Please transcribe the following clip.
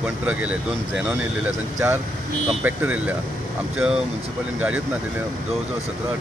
One truck येयले, 2 xenon येयलेले आसा आनी 4 कंपॅक्टर येयल्ले आसा. आमच्या मुन्सिपालिटीन गाडयोच नासलेल्यो, जवळ जवळ 17.